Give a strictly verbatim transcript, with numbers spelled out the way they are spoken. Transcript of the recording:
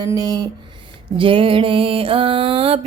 જેણે.